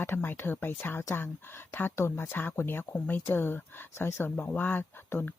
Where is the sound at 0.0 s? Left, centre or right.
Left.